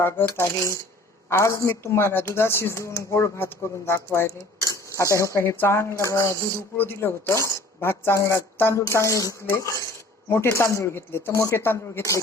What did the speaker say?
स्वागत आहे. आज मी तुम्हाला दुधात शिजवून गोड भात करून दाखवायले. आता हे काही चांगलं दूध उकळू दिलं होतं. भात चांगला, तांदूळ चांगले धुतले, मोठे तांदूळ घेतले. तर मोठे तांदूळ घेतले.